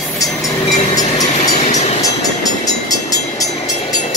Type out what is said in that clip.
(no speech)